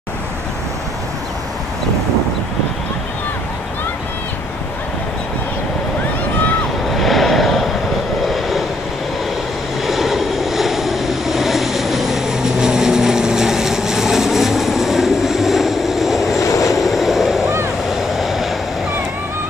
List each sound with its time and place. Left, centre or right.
6.9 s vehicle: centre
9.8 s vehicle: centre
16.3 s vehicle: left
16.7 s vehicle: centre